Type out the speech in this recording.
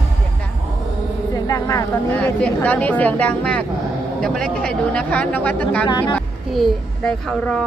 เสียงดัง เสียงดังมากตอนนี้ ตอนนี้เสียงดังมาก เดี๋ยวป้าเล็กจะให้ดูนะคะ นวัตกรรมที่ ที่ได้เข้ารอบ